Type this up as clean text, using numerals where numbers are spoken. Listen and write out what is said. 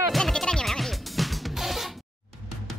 เล่นสเก็ตก็ได้เมียมาแล้วไงพี่